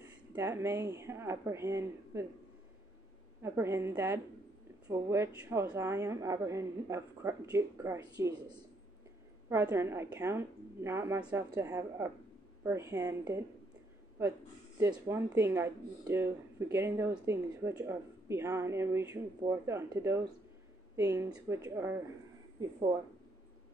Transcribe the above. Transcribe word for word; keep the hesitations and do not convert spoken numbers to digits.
That may apprehend, apprehend that for which also I am apprehended of Christ Jesus. Brethren, I count not myself to have apprehended, but this one thing I do, forgetting those things which are behind, and reaching forth unto those things which are before.